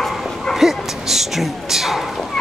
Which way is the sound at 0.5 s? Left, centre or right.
Centre.